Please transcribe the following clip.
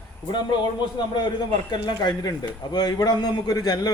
ഇവിടെ നമ്മൾ ഓൾമോസ്റ്റ് നമ്മുടെ ഒരുവിധം വർക്കെല്ലാം കഴിഞ്ഞിട്ടുണ്ട്. അപ്പോൾ ഇവിടെ അന്ന് നമുക്കൊരു ജനൽ.